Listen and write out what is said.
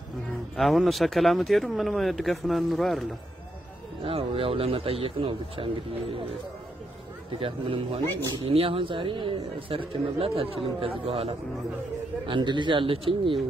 አሁን ሰከላ የምትሄዱ ምንም ድጋፍ ምናምን ኑሮ አይደለም። ያው ለመጠየቅ ነው ብቻ እንግዲህ ድጋፍ ምንም ሆነ እንግዲህ እኔ አሁን ዛሬ ሰርቼ መብላት አልችልም። ከዚህ በኋላ አንድ ልጅ አለችኝ።